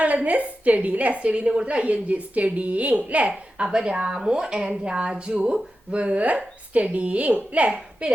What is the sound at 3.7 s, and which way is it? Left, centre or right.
A woman's voice, centre.